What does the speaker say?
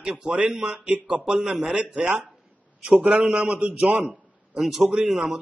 કે ફોરેનમાં એક કપલના મેરેજ થયા. છોકરાનું નામ હતું જોન અને છોકરીનું નામ હતું.